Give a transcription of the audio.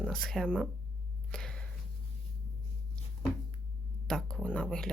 Схема. Так вона виглядає.